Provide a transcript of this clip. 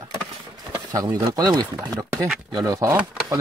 자, 그럼 이걸 꺼내보겠습니다. 이렇게 열어서.